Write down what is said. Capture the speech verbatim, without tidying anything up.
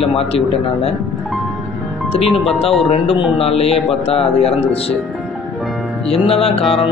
மாற்றி விட்டேன் நான். திடீர்னு பார்த்தா ஒரு ரெண்டு மூணு நாள்லையே பார்த்தா அது இறந்துருச்சு. என்ன தான் காரணம்?